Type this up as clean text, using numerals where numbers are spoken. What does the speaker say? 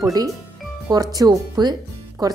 പൊടി, കുറച്ച് ഉപ്പ്, കുറച്ച്.